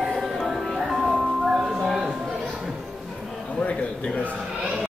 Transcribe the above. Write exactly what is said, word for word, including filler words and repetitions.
おもろいけどでかいですね。